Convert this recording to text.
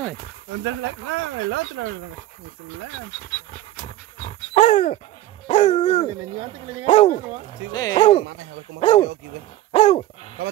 ¿Dónde es no, el otro? El celular. Le venía antes que le llegara el perro, ¿ah? Sí, güey. No mames, a ver cómo está yo aquí, güey.